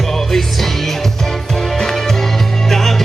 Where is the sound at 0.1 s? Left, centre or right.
Centre.